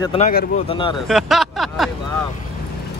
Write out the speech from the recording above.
जितना करबो उतना रस। अरे वाह।